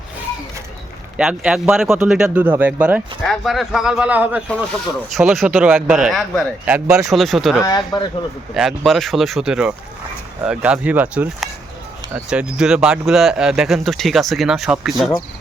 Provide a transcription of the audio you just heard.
একবারে কত লিটার দুধ হবে একবারে? একবারে সকালবেলা হবে 16-17। 16-17 একবারে? একবারে। একবারে 16-17। হ্যাঁ, একবারে 16-17। একবারে 16-17। গাভী বাছুর। আচ্ছা, দুধের বাটগুলা দেখেন তো ঠিক আছে কিনা সব কিছু। দেখো।